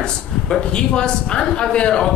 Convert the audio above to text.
But he was unaware of.